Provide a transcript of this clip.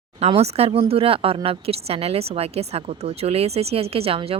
নমস্কার বন্ধুরা, অর্ণব কিডস চ্যানেলে সবাইকে স্বাগত। চলে এসেছি আজকে জমজম।